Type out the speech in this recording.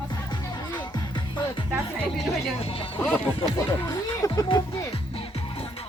เปิดตาใสไปด้วยเด้อ นี่มุกนี่